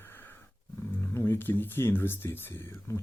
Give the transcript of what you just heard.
Ну, які інвестиції? Ну,